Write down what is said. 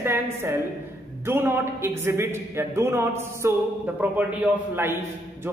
Than cell do not exhibit या do not show the property of life, जो।